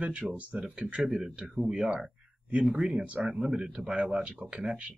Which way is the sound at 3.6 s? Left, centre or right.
Right.